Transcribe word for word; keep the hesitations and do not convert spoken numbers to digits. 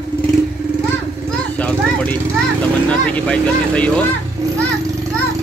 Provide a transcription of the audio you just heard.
शाह को बड़ी तमन्ना थी कि बाइक जल्दी सही हो।